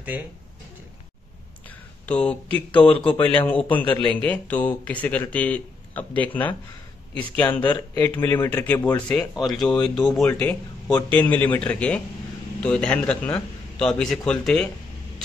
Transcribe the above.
तो kick cover को पहले हम ओपन कर लेंगे। तो कैसे करते अब देखना। इसके अंदर 8 मिलीमीटर के बोल्ट से और जो दो बोल्ट है वो 10 मिलीमीटर के, तो ध्यान रखना। तो अब इसे खोलते।